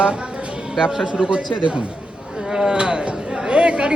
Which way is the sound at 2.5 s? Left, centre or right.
Right.